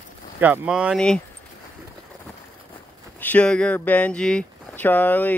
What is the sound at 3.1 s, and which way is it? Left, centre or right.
Speech, centre.